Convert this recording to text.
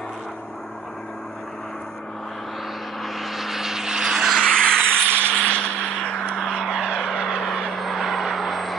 (no speech)